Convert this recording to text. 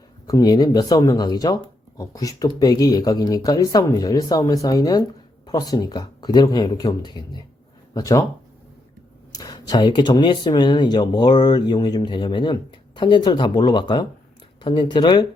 그럼 얘는 몇 사분면 각이죠? 90도 빼기 예각이니까 1사분면이죠. 1사분면 사인은 플러스니까 그대로 그냥 이렇게 오면 되겠네. 맞죠? 자, 이렇게 정리했으면 이제 뭘 이용해주면 되냐면은 탄젠트를 다 뭘로 바꿔요? 탄젠트를.